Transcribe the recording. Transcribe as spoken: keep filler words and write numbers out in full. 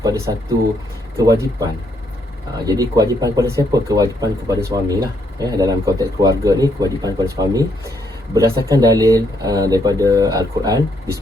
Kepada satu kewajipan. Ha, jadi kewajipan kepada siapa? Kewajipan kepada suami lah. Ya, dalam konteks keluarga ni, kewajipan kepada suami berdasarkan dalil uh, daripada Al-Quran.